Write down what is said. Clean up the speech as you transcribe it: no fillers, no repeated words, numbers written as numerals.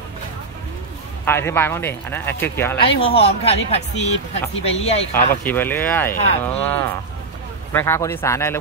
อธิบายบ้างดิอันนั้นไอ้เขียวๆอะไร อันนี้หัวหอมค่ะนี่ผักซีผักชีใบเลื่อยค่ะ อ๋อผักชีไปเรื่อย ค่ะ อ๋อแม่ค้าคนอีสานได้เลย